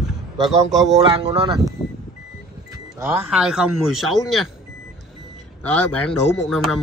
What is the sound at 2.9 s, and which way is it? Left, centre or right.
A man's voice, centre.